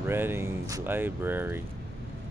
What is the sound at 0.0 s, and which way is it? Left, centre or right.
Speech, centre.